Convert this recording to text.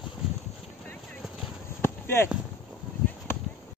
Пять.